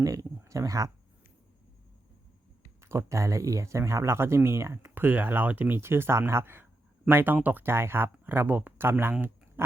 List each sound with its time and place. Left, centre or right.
0.0 s speech: right
2.8 s speech: right
4.9 s speech: right
9.6 s dog: right